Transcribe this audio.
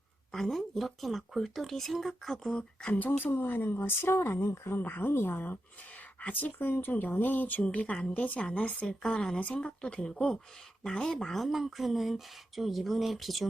나는 이렇게 막 골똘히 생각하고 감정 소모하는 거 싫어라는 그런 마음이에요. 아직은 좀 연애의 준비가 안 되지 않았을까라는 생각도 들고 나의 마음만큼은 좀 이분의 비중.